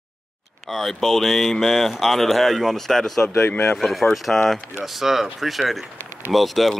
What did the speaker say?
All right, Bodene, man. Honor to have you on the status update, man, for the first time. Yes, sir. Appreciate it. Most definitely.